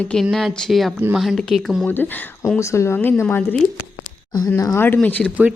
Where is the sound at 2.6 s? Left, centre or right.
Left.